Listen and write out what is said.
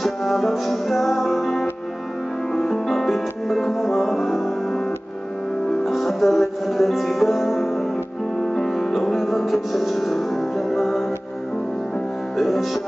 אהבה פשוטה, מביטים בה כמו מראה, אחת הלכת לצידה, לא מבקשת שתמות למענה, וישר.